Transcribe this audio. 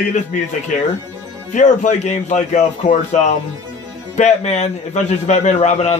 Look at this music here. If you ever play games like, of course, Batman, Adventures of Batman and Robin on